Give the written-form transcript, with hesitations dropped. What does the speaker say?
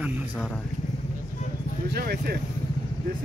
नज़ारा है। मुझे वैसे।